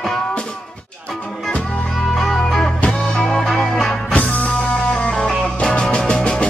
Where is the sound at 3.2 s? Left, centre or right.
Centre.